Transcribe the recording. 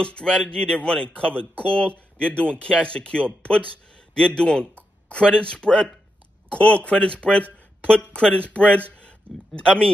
Strategy. They're running covered calls. They're doing cash secured puts. They're doing credit spread, call credit spreads, put credit spreads. I mean,